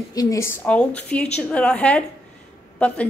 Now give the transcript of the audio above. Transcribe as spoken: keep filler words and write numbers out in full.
in this old Future that I had, but the